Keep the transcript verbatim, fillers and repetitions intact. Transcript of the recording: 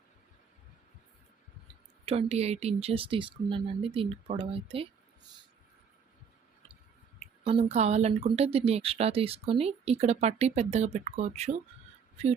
Twenty eight inches తీసుకున్నానండి దీనికి పొడవు అయితే. మనం కావాలనుకుంటే దీన్ని ఎక్స్ట్రా తీసుకొని ఇక్కడ పట్టీ పెద్దగా పెట్టుకోవచ్చు. ఫ్యూ.